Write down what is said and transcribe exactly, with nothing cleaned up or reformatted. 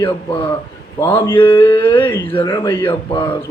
சுவாமியே சரணமையப்பா.